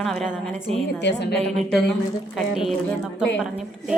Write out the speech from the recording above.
അവരതങ്ങനെ ചെയ്യുന്നത്. ബ്ലേഡിട്ടൊന്നും കട്ട് ചെയ്യരുത് എന്നൊക്കെ പറഞ്ഞ്.